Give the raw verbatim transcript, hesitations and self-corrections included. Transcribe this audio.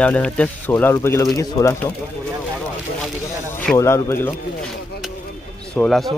आप देख सकते हैं सोलह रुपये किलो बिकी, सोलह सौ, सोलह रुपये किलो, सोलह सौ।